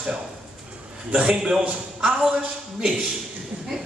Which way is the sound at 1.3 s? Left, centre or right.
Centre.